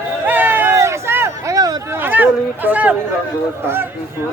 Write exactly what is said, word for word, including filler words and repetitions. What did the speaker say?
বলি কতই রঙ্গ শান্তি।